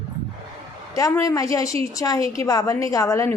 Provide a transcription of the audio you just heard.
त्यामुळे माझी अशी इच्छा आहे की बाबांनी गावाला.